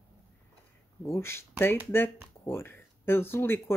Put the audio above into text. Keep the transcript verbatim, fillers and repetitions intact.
Gostei da cor. Azul e cor.